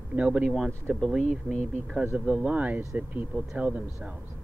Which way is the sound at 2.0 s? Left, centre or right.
Right.